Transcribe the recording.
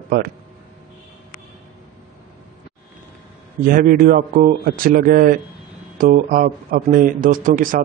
पर। यह वीडियो आपको अच्छी लगे तो आप अपने दोस्तों के साथ।